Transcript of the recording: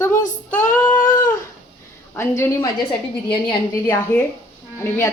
मस्त अंजुनी माझ्यासाठी बिर्याणी आणलेली आहे आणि मी.